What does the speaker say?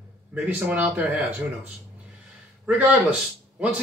Maybe someone out there has, who knows. Regardless, once